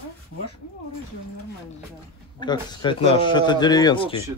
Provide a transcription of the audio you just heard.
Ваш? Ну, рыжий, он нормальный, да. Как сказать наш? Это деревенский.